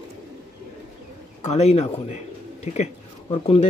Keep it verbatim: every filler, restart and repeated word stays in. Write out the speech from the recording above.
काले ही नाखून है, ठीक है। और कुंदे।